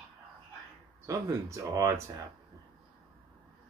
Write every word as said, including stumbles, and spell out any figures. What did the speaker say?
Something's odd's happening.